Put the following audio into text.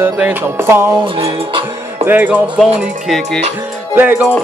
They so phony. They gon' phony kick it. They gon'